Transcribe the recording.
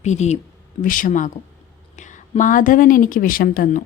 പിരിയും, വിഷമാകും. മാധവൻ എനിക്ക് വിഷം തന്നു.